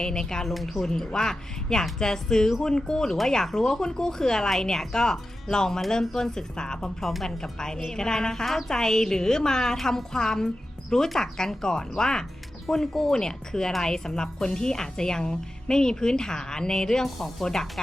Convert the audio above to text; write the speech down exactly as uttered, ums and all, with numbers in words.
ในการลงทุนหรือว่าอยากจะซื้อหุ้นกู้ หรือว่าอยากรู้ว่าหุ้นกู้คืออะไรเนี่ยก็ลองมาเริ่มต้นศึกษาพร้อม ๆ กันกับไปเลยก็ได้นะคะ เข้าใจหรือมาทำความรู้จักกันก่อนว่าหุ้นกู้เนี่ยคืออะไรสำหรับคนที่อาจจะยังไม่มีพื้นฐานในเรื่องของ Product.